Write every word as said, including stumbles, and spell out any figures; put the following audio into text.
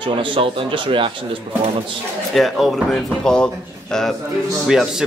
Jonas Sultan, just a reaction to his performance. Yeah, over the moon for Paul. Uh, we have.